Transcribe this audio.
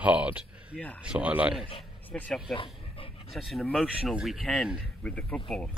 Hard. Yeah. That's what I like. Nice. Especially after such an emotional weekend with the football.